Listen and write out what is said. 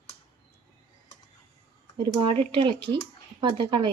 ഒരുപാടിട്ട് ഇളക്കി പത കളയും.